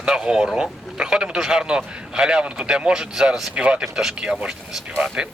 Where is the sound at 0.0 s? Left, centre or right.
Centre.